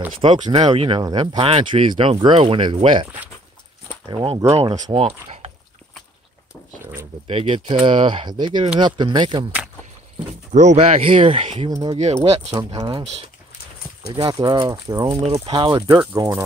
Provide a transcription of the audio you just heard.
As folks know, you know, them pine trees don't grow when it's wet. They won't grow in a swamp. So, but they get enough to make them grow back here, even though they get wet sometimes. They got their own little pile of dirt going on.